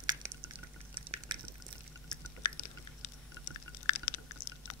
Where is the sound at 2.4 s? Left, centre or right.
Left.